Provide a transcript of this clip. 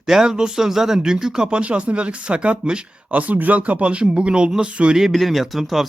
Değerli dostlarım, zaten dünkü kapanış aslında birazcık sakatmış. Asıl güzel kapanışın bugün olduğunu da söyleyebilirim yatırım tavsiyesi.